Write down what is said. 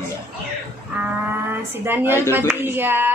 Ah, si Daniel Idol ko yun. Padilla.